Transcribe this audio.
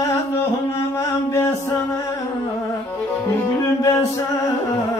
Dokunamam ben sana, gülüm ben sana.